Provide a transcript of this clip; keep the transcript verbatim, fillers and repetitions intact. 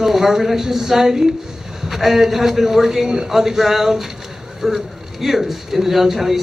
Harm Reduction Society and has been working on the ground for years in the downtown East.